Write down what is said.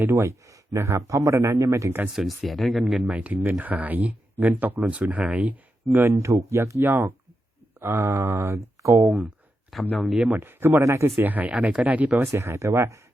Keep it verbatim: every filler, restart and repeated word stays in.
ด้วยนะครับ เพราะมรณะเนี่ยหมายถึงการสูญเสียด้านการเงินหมายถึงเงินหาย เงินตกหล่นสูญหาย เงินถูกยักยอก เอ่อโกงทำนองนี้ได้หมด คือมรณะคือเสียหายอะไรก็ได้ที่แปลว่าเสียหายแปลว่า